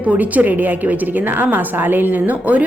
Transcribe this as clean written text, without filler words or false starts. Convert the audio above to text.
പൊടിച്ച് റെഡിയാക്കി വെച്ചിരിക്കുന്ന ആ മസാലയിൽ നിന്ന് ഒരു